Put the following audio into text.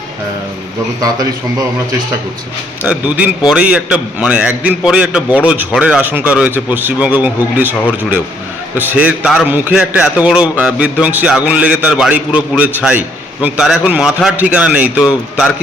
যত তাড়াতাড়ি সম্ভব আমরা চেষ্টা করছি। দুদিন পরেই একটা, মানে একদিন পরেই একটা বড় ঝড়ের আশঙ্কা রয়েছে পশ্চিমবঙ্গ এবং হুগলি শহর জুড়েও। তো সে তার মুখে একটা এত বড় বিধ্বংসী আগুন লেগে তার বাড়ি পুরো পুড়ে ছাই এবং তার এখন মাথার ঠিকানা নেই, তো তার কি